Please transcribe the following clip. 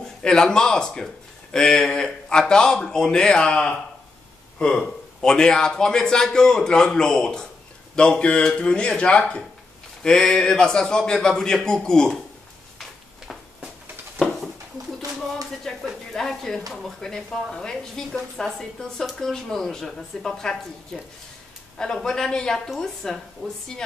Elle a le masque. Et à table, on est à 3,50 m l'un de l'autre. Donc, tu veux venir, Jack ? Et elle va s'asseoir, puis elle va vous dire coucou. Coucou tout le monde, c'est Jackpot du Lac. On me reconnaît pas, hein. Ouais, je vis comme ça, c'est sauf quand je mange, c'est pas pratique. Alors, bonne année à tous aussi.